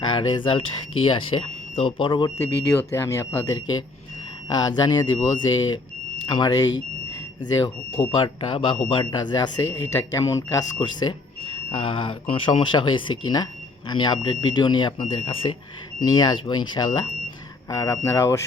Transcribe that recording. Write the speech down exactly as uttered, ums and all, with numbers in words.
Result কি আসে। তো পরবর্তী ভিডিওতে আমি আপনাদেরকে জানিয়ে দিব যে আমার এই যে হোপারটা বা হোবারটা যে আছে এটা কেমন কাজ করছে, কোনো সমস্যা হয়েছে কি না। আমি আপডেট ভিডিও নিয়ে আপনাদের কাছে নিয়ে আসবো ইনশাআল্লাহ। আর আপনারা অবশ্যই।